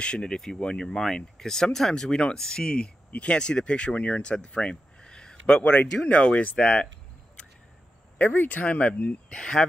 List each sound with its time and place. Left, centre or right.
0.0 s speech: centre
8.2 s speech: left
9.3 s speech: centre